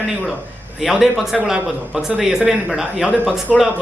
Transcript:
ಯಾವುದೇ ಪಕ್ಷಗಳಾಗ್ಬೋದು, ಪಕ್ಷದ ಹೆಸರೇನು ಬೇಡ, ಯಾವುದೇ ಪಕ್ಷಗಳು ಆಗ್ಬೋದು.